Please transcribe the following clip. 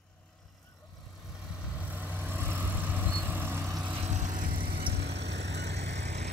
(no speech)